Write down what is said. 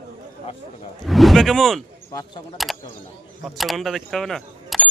800 টাকা। উঠবে কেমন? 5-6 ঘন্টা দেখতে হবে না। 5-6 ঘন্টা দেখতে হবে না।